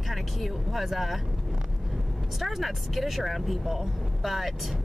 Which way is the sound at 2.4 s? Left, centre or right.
Centre.